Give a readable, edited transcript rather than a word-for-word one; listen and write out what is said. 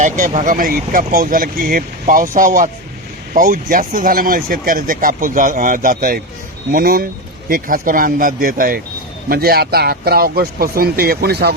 काही काही भागामध्ये इतका पाऊस झाला की हे पाऊस जास्त झाल्यामुळे शेतकऱ्याचे कापूस जात आहे, म्हणून हे खास करून अंदाज देत आहे. म्हणजे आता 11 ऑगस्टपासून ते 19 ऑगस्ट.